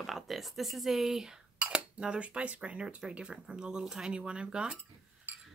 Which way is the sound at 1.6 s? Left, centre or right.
Centre.